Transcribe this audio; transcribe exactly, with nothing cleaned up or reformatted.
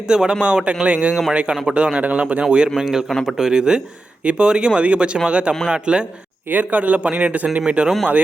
வட மாவட்டங்களில் எங்கெங்கே மழை காணப்பட்டதோ அந்த இடங்கள்லாம் பார்த்தீங்கன்னா உயர் மேகங்கள் காணப்பட்டு வருது. இப்போ வரைக்கும் அதிகபட்சமாக தமிழ்நாட்டில் ஏற்காடில் பன்னிரெண்டு சென்டிமீட்டரும் அதே.